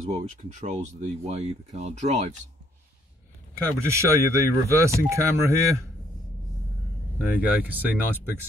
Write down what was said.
As well, which controls the way the car drives. Okay, we'll just show you the reversing camera here. There you go, you can see nice big